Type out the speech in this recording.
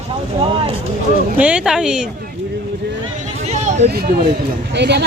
হে তাহিদ।